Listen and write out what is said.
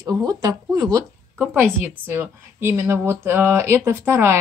Вот такую вот композицию. Именно вот это вторая.